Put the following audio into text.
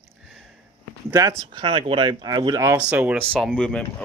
That's kind of like what I would also would have saw movement.